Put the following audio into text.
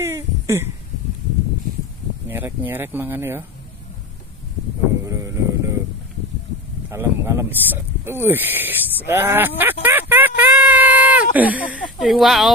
Nyerek-nyerek mangane ya. Loh, loh, loh. Kalem, kalem. Iwak.